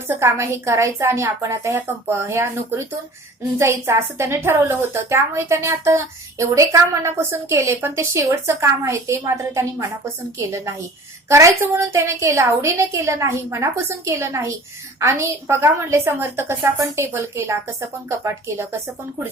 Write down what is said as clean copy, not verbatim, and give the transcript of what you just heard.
काम आहे हे करायचं आणि आपण आता ह्या नोकरीतून जायचं असं त्याने ठरवलं होतं. त्यामुळे त्याने आता एवढे काम मनापासून केले, पण ते शेवटचं काम आहे ते मात्र त्यांनी मनापासून केलं नाही. करायचं म्हणून त्याने केलं, आवडीने केलं नाही, मनापासून केलं नाही. आणि बघा म्हणले समर्थ, कसा पण टेबल केला, कसं पण कपाट केलं, कसं पण खुर्ची.